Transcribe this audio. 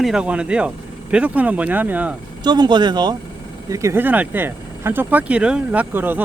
이라고 하는데요. 배속턴은 뭐냐 하면 좁은 곳에서 이렇게 회전할 때 한쪽 바퀴를 락 걸어서.